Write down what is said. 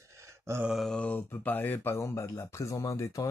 On peut parler par exemple de la prise en main des